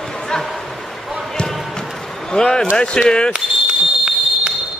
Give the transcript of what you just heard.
うわ、ナイス。